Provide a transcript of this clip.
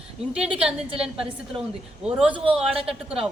ఇంటింటికి అందించలేని పరిస్థితిలో ఉంది. ఓ రోజు ఓ వాడకట్టుకు రావు.